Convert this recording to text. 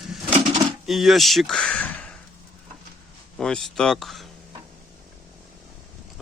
Ящик. Ось так.